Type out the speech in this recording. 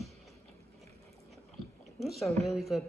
This is a really good